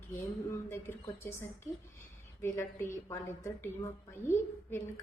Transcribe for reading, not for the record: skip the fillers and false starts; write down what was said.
Game దగ్గరికి వచ్చేసరికి వాళ్ళిద్దరు టీమ్ అప్ అయ్యి వీళ్ళని.